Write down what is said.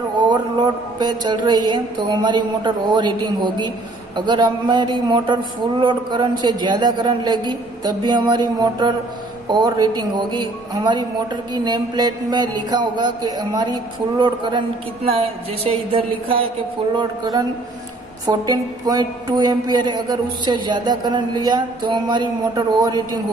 Overload पे चल रही है तो हमारी motor over heating होगी। अगर हमारी motor full load current से ज़्यादा करंट लेगी तब भी हमारी motor over heating होगी। हमारी मोटर की नेम प्लेट में लिखा होगा कि हमारी full load current कितना है। जैसे इधर लिखा है कि full load current 14.2 ampere है। अगर उससे ज़्यादा करंट लिया तो हमारी motor over heating.